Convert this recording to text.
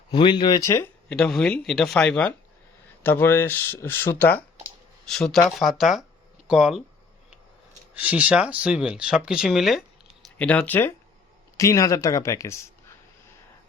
Wheel রয়েছে, এটা wheel, এটা ফাইবার, তারপরে সুতা, ফাতা, কল, সীসা, সুইবেল, সব কিছু মিলে এটা হচ্ছে 3000 টাকা প্যাকেজ।